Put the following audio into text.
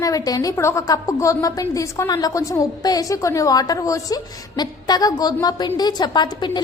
పెట్టేయండి. ఇప్పుడు ఒక కప్పు గోధుమ పిండి తీసుకొని అందులో కొంచెం ఉప్పు వేసి కొన్ని వాటర్ పోసి మెత్తగా గోధుమ పిండి చపాతి పిండి.